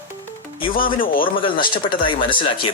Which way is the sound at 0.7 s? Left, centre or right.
Left.